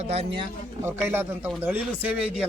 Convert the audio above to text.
ಧಾನ್ಯ, ಅವ್ರ ಕೈಲಾದಂಥ ಒಂದು ಅಳಿಲು ಸೇವೆ ಇದೆಯಲ್ಲ.